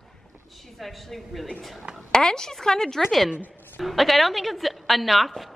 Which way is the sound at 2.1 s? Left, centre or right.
Centre.